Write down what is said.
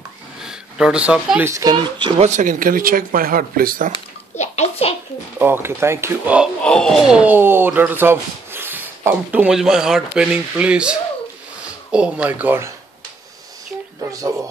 Doctor Saab, please, can you, one second, can you check my heart, please, huh? Yeah, I check it. Okay, thank you. Oh, Doctor Saab, I'm too much my heart paining, please. Oh my God. Doctor Saab.